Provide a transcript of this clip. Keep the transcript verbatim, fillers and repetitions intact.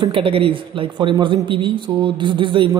Categories, like for emerging P V. So this, this is the